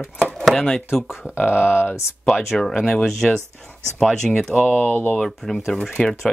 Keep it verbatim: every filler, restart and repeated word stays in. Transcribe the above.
Then I took a spudger and I was just spudging it all over perimeter over here, try